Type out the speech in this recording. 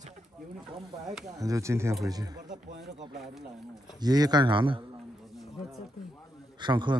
那就今天回去。爷爷干啥呢？上课。